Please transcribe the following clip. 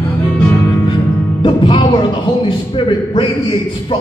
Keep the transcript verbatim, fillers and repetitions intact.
The power of the Holy Spirit radiates from